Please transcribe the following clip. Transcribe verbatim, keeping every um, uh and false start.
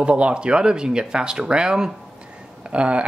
Nova locked you out of. You can get faster RAM. Uh,